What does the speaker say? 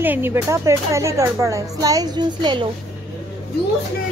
लेनी बेटा, पेट पहले गड़बड़ है। स्लाइस जूस ले लो, जूस ले।